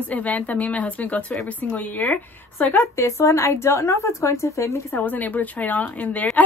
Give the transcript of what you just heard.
Event that me and my husband go to every single year. So I got this one. I don't know if it's going to fit me because I wasn't able to try it on in there. I